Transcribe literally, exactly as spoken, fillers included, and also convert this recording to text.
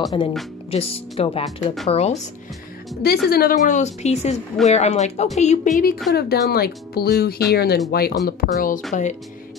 And then just go back to the pearls. This is another one of those pieces where I'm like, okay, you maybe could have done like blue here and then white on the pearls, but